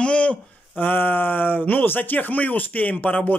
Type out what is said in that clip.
Ну, за тех мы успеем поработать.